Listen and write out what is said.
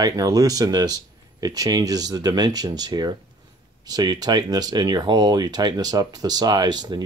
Tighten or loosen this, it changes the dimensions here. So you tighten this in your hole, you tighten this up to the size, then